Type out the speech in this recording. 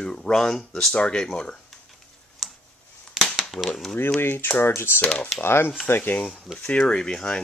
Run the Stargate motor. Will it really charge itself? I'm thinking the theory behind